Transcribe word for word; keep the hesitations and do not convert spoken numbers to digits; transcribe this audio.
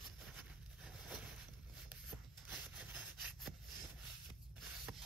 (no speech)